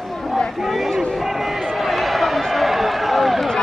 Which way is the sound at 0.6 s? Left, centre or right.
Centre.